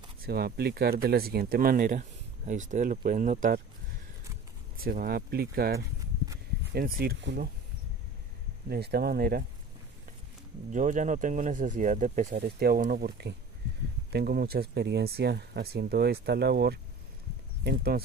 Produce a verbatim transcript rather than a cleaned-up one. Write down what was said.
Se va a aplicar de la siguiente manera, ahí ustedes lo pueden notar. Se va a aplicar en círculo de esta manera. Yo ya no tengo necesidad de pesar este abono porque tengo mucha experiencia haciendo esta labor. Entonces